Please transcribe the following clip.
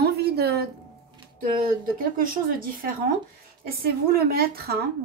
Envie de quelque chose de différent. Et c'est vous le maître, hein.